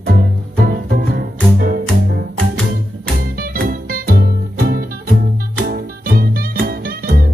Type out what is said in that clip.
(no speech)